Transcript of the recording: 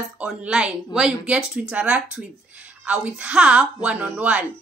Online, where you get to interact with her one on one.